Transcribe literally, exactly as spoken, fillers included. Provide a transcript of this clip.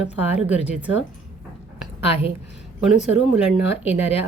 फार गरजेचं आहे. म्हणून सर्व मुलांना येणाऱ्या.